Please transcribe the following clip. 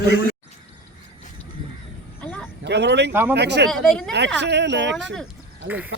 Camera rolling, action, action, action.